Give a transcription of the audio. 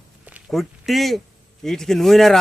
కొట్టి వీటికి నూనె.